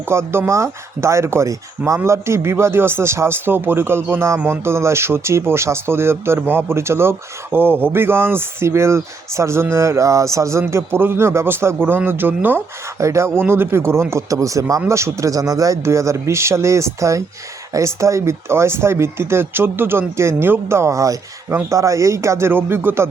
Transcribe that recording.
মোকদ্দমা দায়ের করে। মামলাটি বিবাদী হচ্ছে স্বাস্থ্য পরিকল্পনা মন্ত্রণালয়ের সচিব ও স্বাস্থ্য অধিদপ্তরের মহাপরিচালক ও হবিগঞ্জ সিভিল সার্জনকে প্রয়োজনীয় ব্যবস্থা গ্রহণের জন্য এটা অনুলিপি গ্রহণ করতে বলছে। মামলা সূত্রে জানা যায়, 2020 সালে অস্থায়ী ভিত্তিতে 14 জনকে নিয়োগ দেওয়া হয় এবং তারা এই কাজের অভিজ্ঞতা।